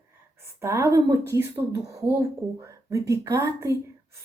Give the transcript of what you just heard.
Ставимо тісто в духовку випікати.